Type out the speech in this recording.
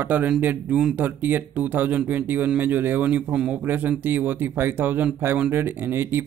Quarter ended June 30, 2021 में जो revenue from operation थी वो थी 5,580।